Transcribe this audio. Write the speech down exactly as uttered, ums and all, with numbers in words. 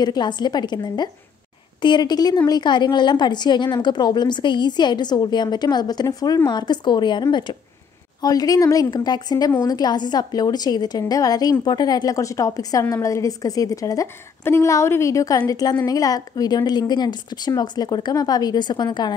ഒരു ക്ലാസ്സിൽ പഠിക്കുന്നുണ്ട്. തിയറിറ്റിക്കലി നമ്മൾ ഈ കാര്യങ്ങളെല്ലാം പഠിച്ചു കഴിഞ്ഞാൽ നമുക്ക് പ്രോബ്ലംസ് ഒക്കെ ഈസി ആയിട്ട് സോൾവ് ചെയ്യാൻ പറ്റും. അതുപോലെ തന്നെ full mark score ചെയ്യാനും പറ്റും. ഓൾറെഡി നമ്മൾ ഇൻകം ടാക്സിന്റെ മൂന്ന് ക്ലാസ്സസ് അപ്ലോഡ് ചെയ്തിട്ടുണ്ട്. വളരെ ഇമ്പോർട്ടന്റ് ആയിട്ടുള്ള കുറച്ച് ടോപ്പിക്സാണ് നമ്മളതിൽ ഡിസ്കസ് ചെയ്തിട്ടുള്ളത്. അപ്പോൾ നിങ്ങൾ ആ ഒരു വീഡിയോ കണ്ടിട്ടില്ല എന്നുണ്ടെങ്കിൽ ആ വീഡിയോന്റെ ലിങ്ക് ഞാൻ ഡിസ്ക്രിപ്ഷൻ ബോക്സിൽ കൊടുക്കാം. അപ്പോൾ ആ വീഡിയോസൊക്കെ ഒന്ന് കാണാൻ.